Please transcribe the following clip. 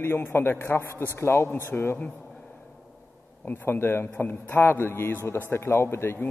Von der Kraft des Glaubens hören und von dem Tadel Jesu, dass der Glaube der Jünger.